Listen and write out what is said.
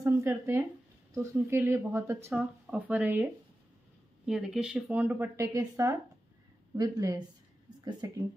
पसंद करते हैं तो उनके लिए बहुत अच्छा ऑफर है ये। ये देखिए शिफॉन दुपट्टे के साथ विद लेस। इसका सेकंड।